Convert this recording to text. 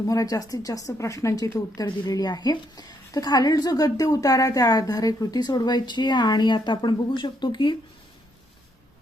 तुम्हाला जास्तीत जास्त प्रश्नांची इथे उत्तर दिलेली आहे. तर खालील जो गद्य उतारा, त्या आधारे कृती सोडवायची. आणि आता आपण बघू शकतो की.